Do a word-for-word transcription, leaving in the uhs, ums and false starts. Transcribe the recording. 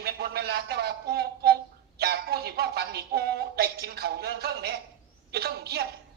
แม่นบนแม่นลางแต่ว่าปู่ปู่จากปู่สิพ่อฝันนี่ปู่ได้กินข้าวอยู่เทิงเนี่ยอยู่เทิงเฮียน